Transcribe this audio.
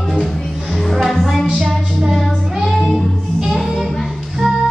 Run when church bells ring. It.